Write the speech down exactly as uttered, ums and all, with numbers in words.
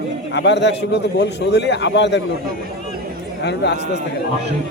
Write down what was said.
আবার দেখ সুব্রত গোল শোধ হলি, আবার দেখ লোড নেবে। এখন একটু আস্তে আস্তে খেলে।